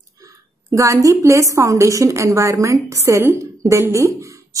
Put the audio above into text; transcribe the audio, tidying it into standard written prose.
Gandhi Place Foundation Environment Cell, Delhi.